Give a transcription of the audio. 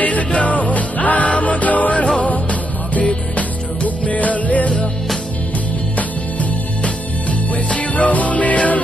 Gone, I'm a going home. My baby just wrote me a letter. When she wrote me a